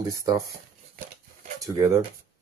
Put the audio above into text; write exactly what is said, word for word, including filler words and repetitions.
This stuff together.